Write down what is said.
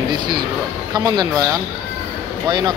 This is, come on then, Ryan. Why you not?